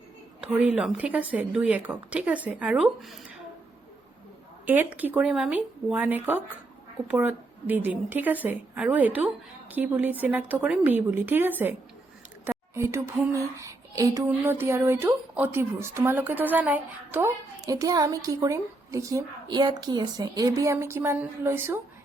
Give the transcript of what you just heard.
ধৰি ল'ম, ঠিক আছে, 2 একক, ঠিক আছে। আৰু এত কি কৰিম আমি? 1 একক ওপৰত দি দিম, ঠিক আছে। আৰু এইটো কি বুলি চিনাক্ত কৰিম? বি বুলি, ঠিক আছে। এইটো ভূমি, এইটো উন্নতি আৰু এইটো অতিভুজ, তোমালোকেতো জানাই। তো এতিয়া আমি কি কৰিম? লিখিম। ইয়াত কি আছে? AB আমি কিমান লৈছোঁ?